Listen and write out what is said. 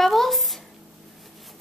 Bubbles.